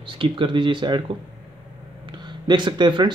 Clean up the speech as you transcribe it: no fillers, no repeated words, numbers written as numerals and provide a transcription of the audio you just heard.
Skip कर दीजिए इस ऐड को। देख सकते हैं फ्रेंड्स।